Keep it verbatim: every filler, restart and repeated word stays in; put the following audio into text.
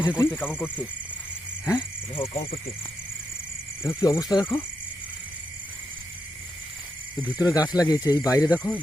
কেমন করছে? হ্যাঁ, দেখো কেমন করছে। দেখো কি অবস্থা, দেখো ভিতরে গাছ লাগিয়েছে, এই বাইরে দেখো।